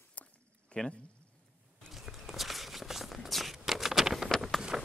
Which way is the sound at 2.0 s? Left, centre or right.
Centre.